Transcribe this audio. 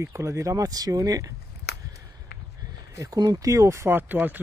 Piccola diramazione, e con un tio ho fatto altre